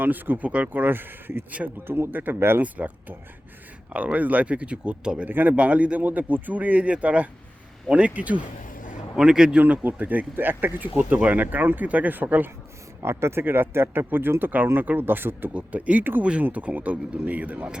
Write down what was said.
মানুষকে উপকার করার ইচ্ছা, দুটোর মধ্যে একটা ব্যালেন্স রাখতে হবে, আদারওয়াইজ লাইফে কিছু করতে হবে। এখানে বাঙালিদের মধ্যে প্রচুর যে তারা অনেক কিছু অনেকের জন্য করতে চায়, কিন্তু একটা কিছু করতে পারে না। কারণ কি, তাকে সকাল 8টা থেকে রাত্রে 8টা পর্যন্ত কারো না কারো দাসত্ব করতে হয়। এইটুকু বোঝার মতো ক্ষমতাও কিন্তু নেই এদের মাথায়।